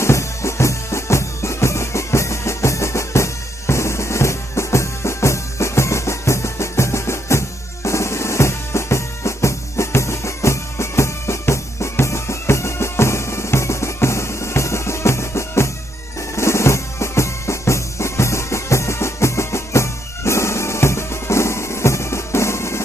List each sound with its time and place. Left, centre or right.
0.0 s music: left
16.3 s drum: left